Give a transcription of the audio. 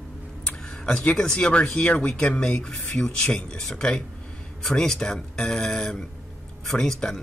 As you can see over here, we can make few changes, okay? For instance,